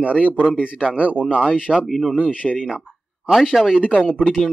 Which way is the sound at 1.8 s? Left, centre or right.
Centre.